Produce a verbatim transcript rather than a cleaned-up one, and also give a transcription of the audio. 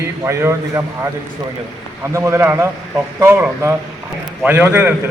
വയോജനം ആചരിച്ചു തുടങ്ങിയത്. അന്ന് മുതലാണ് ഒക്ടോബർ ഒന്ന് വയോജന ദിനത്തിൽ.